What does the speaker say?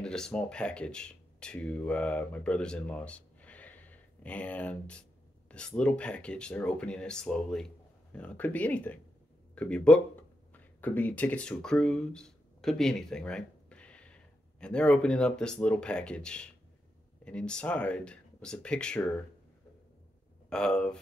A small package to my brothers-in-laws. And this little package, they're opening it slowly. You know, it could be anything. It could be a book, could be tickets to a cruise, could be anything, right? And they're opening up this little package, and inside was a picture of